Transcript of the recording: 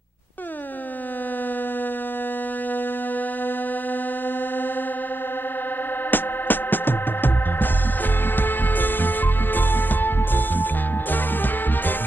(no speech)